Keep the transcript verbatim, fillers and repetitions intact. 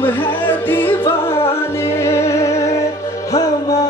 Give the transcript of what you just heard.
है दीवाने हम।